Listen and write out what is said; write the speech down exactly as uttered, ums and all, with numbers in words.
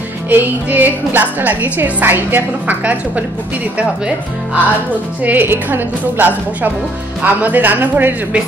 এই যে গ্লাসটা লাগিয়েছে, এর সাইডে এখনো ফাঁকা আছে, ওখানে পুঁতি দিতে হবে। আর হচ্ছে এখানে দুটো গ্লাস বসাবো। আমাদের রান্নাঘরের।